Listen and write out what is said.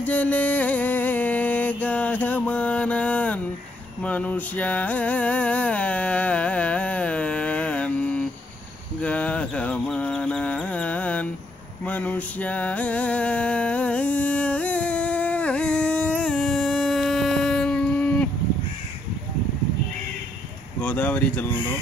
జలే గాహమానాన్ మనుష్యాన్ గాహమానాన్ మనుష్యాన్. గోదావరి జలంలో.